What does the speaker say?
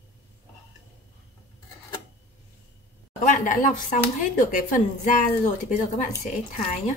Các bạn đã lọc xong hết được cái phần da rồi thì bây giờ các bạn sẽ thái nhé.